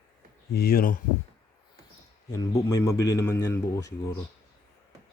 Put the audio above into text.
Yun oh. Yan, may mabili naman yan buo siguro.